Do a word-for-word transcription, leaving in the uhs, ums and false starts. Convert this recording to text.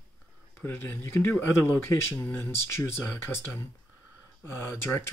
Put it in. You can do other location and choose a custom uh, directory.